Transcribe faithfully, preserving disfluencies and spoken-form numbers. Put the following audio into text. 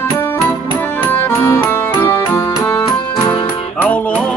Ao